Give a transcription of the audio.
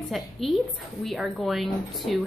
To eat, we are going to